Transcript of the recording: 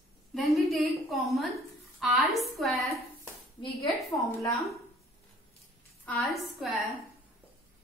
Then we take common r square, we get formula r square.